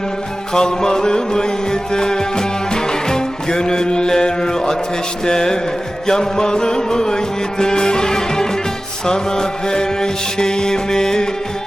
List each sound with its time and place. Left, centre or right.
0.5 s music: left